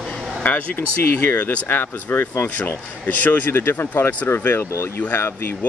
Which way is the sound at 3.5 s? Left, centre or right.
Left.